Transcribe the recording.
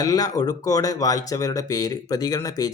നല്ല ഒഴുക്കോടെ വായിച്ചവരുടെ പേര് പ്രതികരണ പേജിൽ.